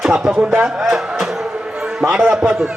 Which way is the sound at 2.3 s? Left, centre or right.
Centre.